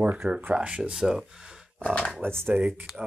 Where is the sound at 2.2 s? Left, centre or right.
Right.